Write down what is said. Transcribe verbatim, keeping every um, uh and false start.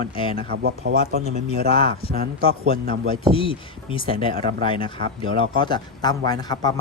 อนแอนะครับว่าเพราะว่าต้นยังไม่มีราก ฉะนั้นก็ควรนำไว้ที่มีแสงแดดรำไรนะครับ เดี๋ยวเราก็จะตั้งไว้นะครับประมาณ